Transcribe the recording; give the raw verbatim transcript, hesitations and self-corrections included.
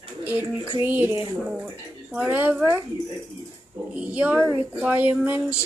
in creative mode. Whatever your requirements.